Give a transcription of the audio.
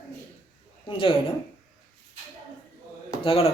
কোন জায়গা এটা? জায়গাটা?